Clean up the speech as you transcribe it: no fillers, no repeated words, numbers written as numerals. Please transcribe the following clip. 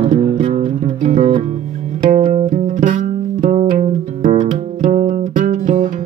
(no speech)